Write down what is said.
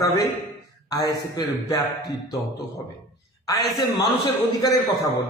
হবে, আইএসএফ এর ব্যাপ্তি তত হবে। আইএসএফ মানুষের অধিকারের কথা বলবে।